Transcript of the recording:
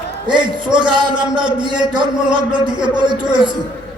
এই স্লোগান আমরা দিয়ে জন্মলগ্ন থেকে বলে চলেছি।